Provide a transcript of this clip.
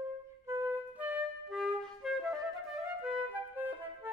(no speech)